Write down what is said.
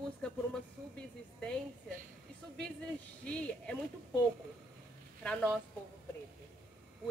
Busca por uma subsistência, e subsistir é muito pouco para nós, povo preto.